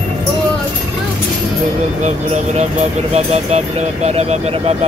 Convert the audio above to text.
Oh, spooky.